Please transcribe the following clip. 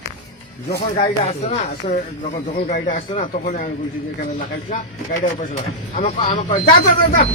যখন গাড়িটা আসছে না, যখন গাড়িটা আসছে না, তখন আমি বলছি যে এখানে লাগাইস না, গাড়িটা ওপাশে লাগা। আমাকে যা যা যা যা।